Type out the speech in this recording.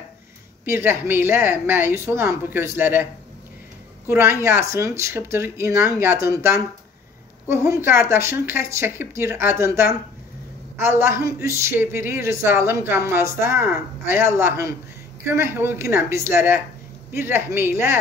Bir rəhm eylə məyus olan bu gözlərə. Quran Yasın çıxıbdır inan yadından. Qohum qardaşın xətt çəkibdir adından. Allahım üz çevirir zalım qanmazdan. Ay Allahım, kömək ol ginən bizlərə. Bir rəhm eylə.